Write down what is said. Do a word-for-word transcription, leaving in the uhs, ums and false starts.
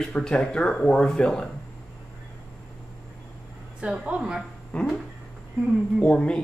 Protector or a villain. So, Voldemort. Mm-hmm. Or me.